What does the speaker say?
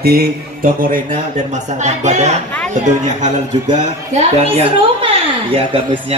Di Toko Rena dan masakan Padang tentunya halal juga. Dan yang rumah. Ya, gamisnya.